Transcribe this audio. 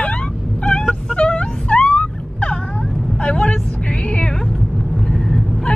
I'm so sad. I want to scream.